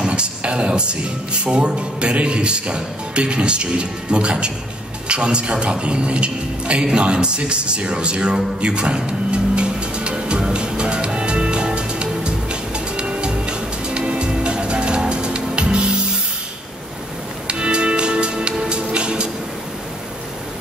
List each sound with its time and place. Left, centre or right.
0.0 s speech: right
8.5 s music: right
17.5 s music: right